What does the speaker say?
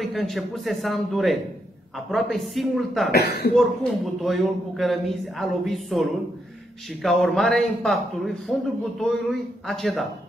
Că începuse să am dureri. Aproape simultan, oricum butoiul cu cărămizi a lovit solul și ca urmare a impactului, fundul butoiului a cedat.